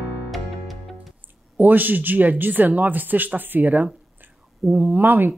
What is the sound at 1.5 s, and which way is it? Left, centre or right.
Speech, right.